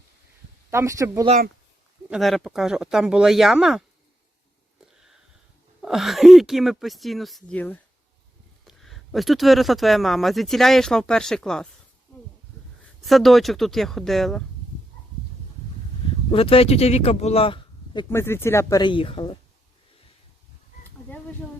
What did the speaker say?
Там ще була, зараз покажу, там була яма, в якій ми постійно сиділи. Ось тут виросла твоя мама. Звідсіля я йшла в перший клас. В садочок тут я ходила. Уже твоя тютя Віка була, як ми звідсіля переїхали. А де ви жили?